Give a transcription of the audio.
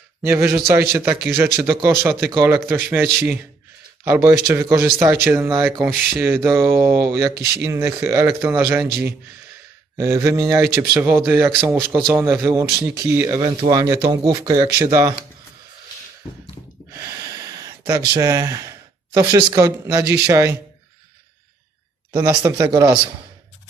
Nie wyrzucajcie takich rzeczy do kosza, tylko elektrośmieci, albo jeszcze wykorzystajcie na jakąś, do jakichś innych elektronarzędzi. Wymieniajcie przewody, jak są uszkodzone, wyłączniki, ewentualnie tą główkę, jak się da. Także to wszystko na dzisiaj. Do następnego razu.